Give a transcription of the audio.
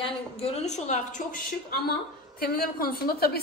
Yani görünüş olarak çok şık ama temizleme konusunda tabii.